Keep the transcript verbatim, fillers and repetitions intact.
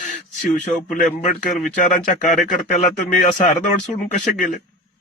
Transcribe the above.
शिवशाहू फुले आंबेडकर विचारांच्या कार्यकर्त्याला तुम्ही असं अर्धवट सोडून कसे गेले?